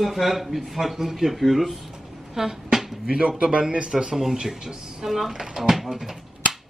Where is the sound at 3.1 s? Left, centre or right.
Right.